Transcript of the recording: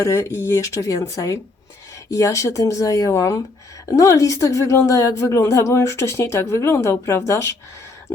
I jeszcze więcej. Ja się tym zajęłam. No, listek wygląda, jak wygląda, bo już wcześniej tak wyglądał, prawdaż?